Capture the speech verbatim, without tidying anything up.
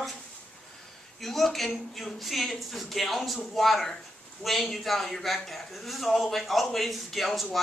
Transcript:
You look and you see it's just gallons of water weighing you down in your backpack. This is all the way, all the weight is gallons of water.